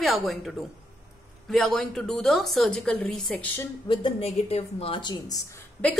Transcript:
We are going to do? We are going to do the surgical resection with the negative margins. Because